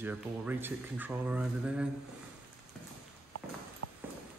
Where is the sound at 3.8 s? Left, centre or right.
Right.